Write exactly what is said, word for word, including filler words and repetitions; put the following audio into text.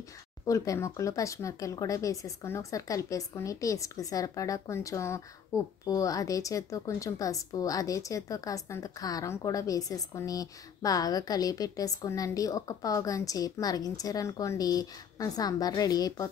ఉల్లిపాయ ముక్కలు, పచ్చిమిరపకాయలు కూడా వేసేసుకొని ఒకసారి కలిపేసుకుని టేస్ట్కి సరిపడా కొంచెం ఉప్పు, అదే చేత్తో కొంచెం పసుపు, అదే చేత్తో కాస్తంత కారం కూడా వేసేసుకుని బాగా కలిపి పెట్టేసుకునండి. ఒక పావు గంట సేపు మరిగించారనుకోండి, మన సాంబార్ రెడీ అయిపోతుంది.